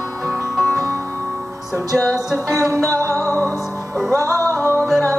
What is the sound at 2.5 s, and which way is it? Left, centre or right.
Music, right.